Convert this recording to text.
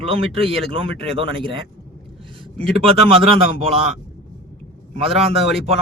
Kilometre 7 kilometre ஏதோ நினைக்கிறேன். இங்கிட்டு பார்த்தா மதுராந்தகம் போகலாம். மதுராந்தகம் வழி போனால்.